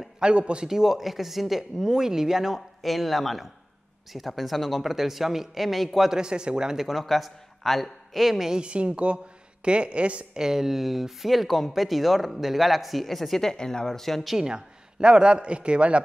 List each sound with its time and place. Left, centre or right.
0.2 s speech: right
0.7 s speech: centre
2.8 s speech: centre
6.1 s speech: centre
6.8 s speech: centre
8.5 s speech: right
10.3 s speech: centre
14.4 s speech: right